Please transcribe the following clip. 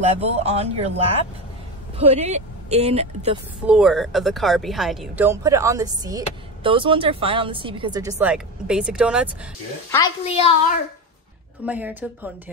Level on your lap, put it in the floor of the car behind you. Don't put it on the seat. Those ones are fine on the seat because they're just like basic donuts. Hi, Clear. Put my hair into a ponytail.